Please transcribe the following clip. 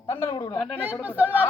தண்டனை கொடுக்கணும். தீர்ப்பு சொல்வார்.